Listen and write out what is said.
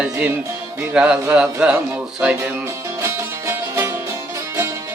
Biraz adam olsaydım.